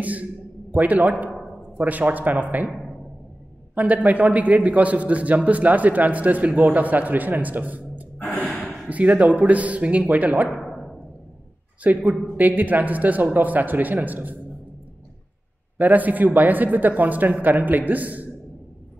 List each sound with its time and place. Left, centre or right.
0.0 s a man's voice: right
3.7 s a man's voice: right
8.2 s gasp: left
8.8 s a man's voice: right
10.5 s timpani: centre
11.8 s a man's voice: right
15.8 s a man's voice: right